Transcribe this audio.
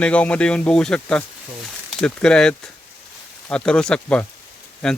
गावमध्ये येऊन बघू शकता. शेतकरी आहेत अथर्व सकपाळ.